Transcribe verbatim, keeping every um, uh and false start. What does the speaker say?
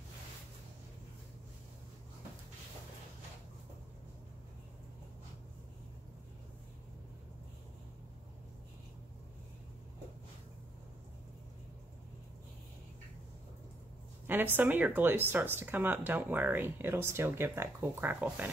And if some of your glue starts to come up, don't worry. It'll still give that cool crackle finish.